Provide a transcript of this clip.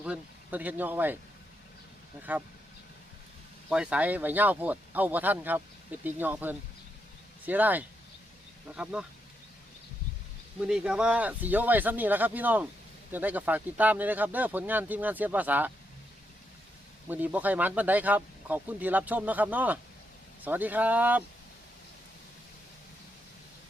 เพิ่นเฮ็ดเหยาะไว้ นะครับ ปล่อยสายไว้ยาวโพดเอาบ่ทันครับไปตีเหยาะเพิ่น เสียได้ นะครับเนาะ มื้อนี้ก็ว่าสิยกไว้ซ้ำนี้แหล้วครับพี่น้องจะได้ก็ฝากติดตามเลยนะครับเด้อผลงานทีมงานเสียภาษา มื้อนี้บ่ค่อยหมานปานใดครับ ขอบคุณที่รับชมนะครับเนาะ สวัสดีครับ